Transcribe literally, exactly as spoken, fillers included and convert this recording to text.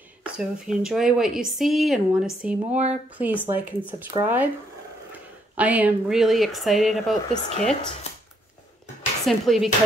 So if you enjoy what you see and want to see more, please like and subscribe. I am really excited about this kit, simply because